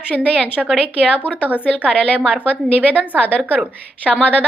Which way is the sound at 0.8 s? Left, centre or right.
Right.